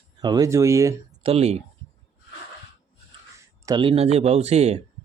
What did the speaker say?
હવે જોઈએ તલી. તલીના જે ભાવ છે.